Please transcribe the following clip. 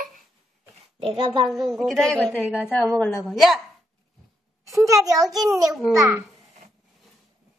내가 방금 고기 기다리고 있다, 얘가 잡아먹으려고. 야! 진짜 여기 있네, 오빠. 응.